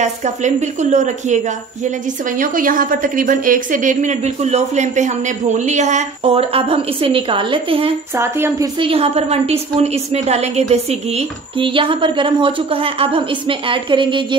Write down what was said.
Gas का flame बिल्कुल लो रखिएगा। ये लें जी, सेवइयों को यहाँ पर तकरीबन 1 से 1.5 मिनट बिल्कुल लो फ्लेम पे हमने भून लिया है और अब हम इसे निकाल लेते हैं। साथ ही हम फिर से यहाँ पर 1 टीस्पून इसमें डालेंगे देसी घी। घी यहाँ पर गर्म हो चुका है। अब हम इसमें ऐड करेंगे ये